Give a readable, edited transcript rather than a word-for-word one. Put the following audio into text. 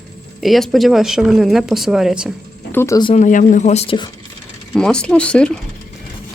І я сподіваюся, що вони не посваряться. Тут за наявних гостів масло, сир.